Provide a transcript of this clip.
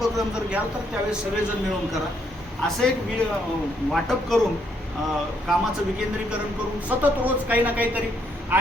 उपक्रम जर घ्याल तर त्यावेळेस सगळेजण मिळून करा. असं एक वाटप करून, कामाचं विकेंद्रीकरण करून सतत रोज काही ना काहीतरी.